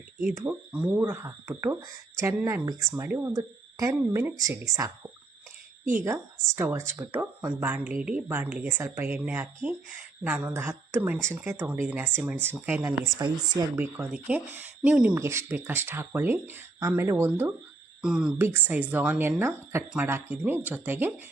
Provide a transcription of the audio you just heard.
ಇದು ಮೂರು ಹಾಕ್ಬಿಟ್ಟು ಚೆನ್ನಾಗಿ ಮಿಕ್ಸ್ ಮಾಡಿ ಒಂದು 10 ಮಿನಿಟ್ಸ್ ಇಡಿ, ಸಾಕು. ಈಗ ಸ್ಟವ್ ಹಚ್ಬಿಟ್ಟು ಒಂದು ಬಾಣಲಿ ಇಡಿ. ಬಾಣಲಿಗೆ ಸ್ವಲ್ಪ ಎಣ್ಣೆ ಹಾಕಿ, ನಾನೊಂದು 10 ಮೆಣಸಿನ್ಕಾಯಿ ತೊಗೊಂಡಿದ್ದೀನಿ, ಹಸಿ ಮೆಣಸಿನ್ಕಾಯಿ. ನನಗೆ ಸ್ಪೈಸಿಯಾಗಿ ಬೇಕು, ಅದಕ್ಕೆ ನೀವು ನಿಮ್ಗೆ ಎಷ್ಟು ಬೇಕು ಅಷ್ಟು ಹಾಕ್ಕೊಳ್ಳಿ. ಆಮೇಲೆ ಒಂದು ಬಿಗ್ ಸೈಜ್ ಆನಿಯನ್ನ ಕಟ್ ಮಾಡಿ ಹಾಕಿದ್ದೀನಿ. ಜೊತೆಗೆ.